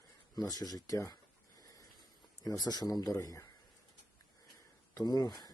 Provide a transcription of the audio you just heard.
наше життя і на все, що нам дороге. Тому